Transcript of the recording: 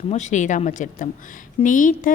శ్రీరామచరితము.